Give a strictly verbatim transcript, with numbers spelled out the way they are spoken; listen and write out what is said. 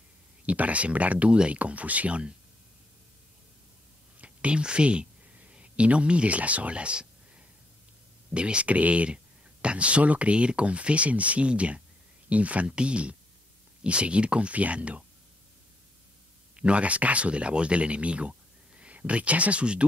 y para sembrar duda y confusión. Ten fe y no mires las olas. Debes creer, tan solo creer con fe sencilla, infantil, y seguir confiando. No hagas caso de la voz del enemigo. Rechaza sus dudas.